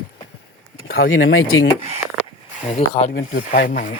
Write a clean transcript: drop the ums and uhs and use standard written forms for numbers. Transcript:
ข่าวที่ไหนไหม้จริงนี่คือข่าวที่เป็นจุดไฟใหม่